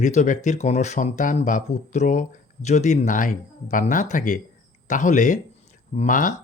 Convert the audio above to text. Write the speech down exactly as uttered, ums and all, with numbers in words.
মৃত ব্যক্তির কোনো সন্তান বা পুত্র যদি নাই বা না থাকে, তাহলে মা।